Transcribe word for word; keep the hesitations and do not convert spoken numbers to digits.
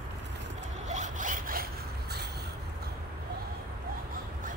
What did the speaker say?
(no speech)